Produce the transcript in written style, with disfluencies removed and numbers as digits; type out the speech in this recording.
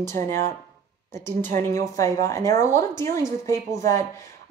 Turn out, that didn't turn in your favor. And there are a lot of dealings with people that